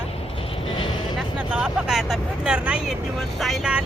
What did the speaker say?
लसणाचा वाफा काय आता भेटणार नाहीये, दिवस जायला.